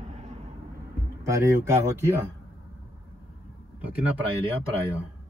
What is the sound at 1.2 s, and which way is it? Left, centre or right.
Speech, centre.